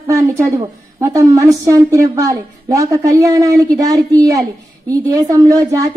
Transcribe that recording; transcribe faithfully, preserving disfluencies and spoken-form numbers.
చదువు మతం మనశ్శాంతినివ్వాలి, లోక కళ్యాణానికి దారి తీయాలి. ఈ దేశంలో జాతి.